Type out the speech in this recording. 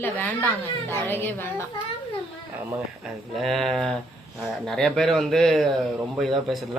இல்ல வேண்டாங்க, இந்த அழகே வேண்டாம். ஆமாங்க, அதுல நிறைய பேர் வந்து ரொம்ப இதாக பேசுறதுலாம்.